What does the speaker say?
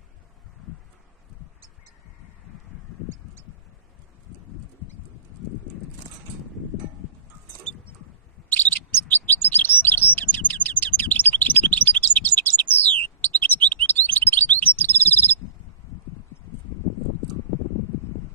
(no speech)